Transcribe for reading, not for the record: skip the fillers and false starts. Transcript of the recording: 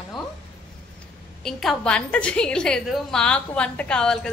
ఇంకా వంట చేయలేదు, మాకు వంట కావాలి కదా.